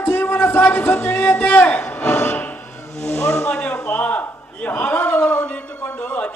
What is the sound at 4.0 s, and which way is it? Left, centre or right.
A man's voice, left.